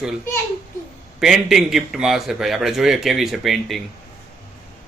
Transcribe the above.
Painting ગિફ્ટમાં હશે ભાઈ. આપણે જોઈએ કેવી છે પેન્ટિંગ.